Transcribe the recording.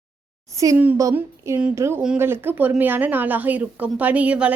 சிம்மம், இன்று உங்களுக்கு பொறுமையான நாளாக இருக்கும். பணியில்.